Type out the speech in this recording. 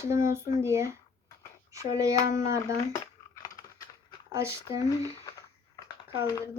Açılım olsun diye şöyle yanlardan açtım, kaldırdım.